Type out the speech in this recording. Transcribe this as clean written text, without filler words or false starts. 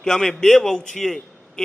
કે અમે બે વહુ છીએ.